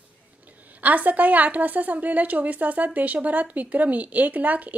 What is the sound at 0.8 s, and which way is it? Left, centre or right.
Speech, right.